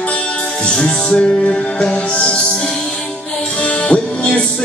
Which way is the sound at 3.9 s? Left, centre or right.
Left.